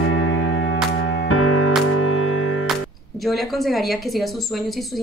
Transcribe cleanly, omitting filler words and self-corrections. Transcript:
Yo le aconsejaría que siga sus sueños y sus